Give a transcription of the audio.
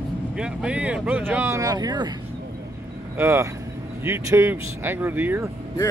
Got me and Brother John out here. YouTube's Angler of the Year.